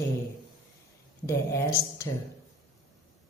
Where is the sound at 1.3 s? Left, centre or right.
Centre.